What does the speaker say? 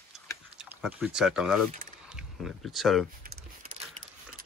Megpricceltem előbb. Priccelő.